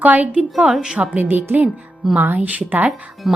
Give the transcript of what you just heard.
কয়েকদিন পর স্বপ্নে দেখলেন মা এসে তার